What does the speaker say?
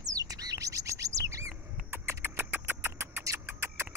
(no speech)